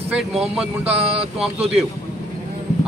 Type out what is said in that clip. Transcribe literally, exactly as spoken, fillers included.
Prophet Mohammad म्हणटा तो आमचो देव.